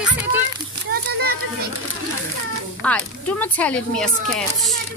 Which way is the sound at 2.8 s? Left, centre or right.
Centre.